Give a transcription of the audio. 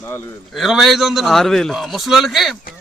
2500 6,000 ముసలోళ్ళకి.